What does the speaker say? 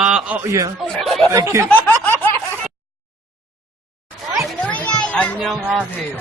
Oh yeah. Thank you. 안녕하세요.